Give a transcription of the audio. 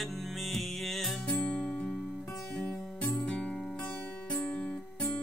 Me in.